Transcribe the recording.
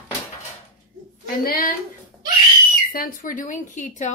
And then, since we're doing keto,